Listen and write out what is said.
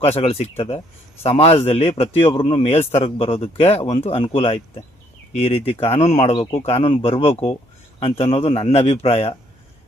ಅವಕಾಶಗಳು ಸಿಗ್ತವೆ. ಸಮಾಜದಲ್ಲಿ ಪ್ರತಿಯೊಬ್ಬರೂ ಮೇಲ್ಸ್ತರಕ್ಕೆ ಬರೋದಕ್ಕೆ ಒಂದು ಅನುಕೂಲ ಐತೆ. ಈ ರೀತಿ ಕಾನೂನು ಮಾಡಬೇಕು, ಕಾನೂನು ಬರಬೇಕು ಅಂತನ್ನೋದು ನನ್ನ ಅಭಿಪ್ರಾಯ.